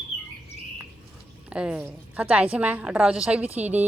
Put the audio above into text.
เออ เข้าใจใช่ไหมเราจะใช้วิธีนี้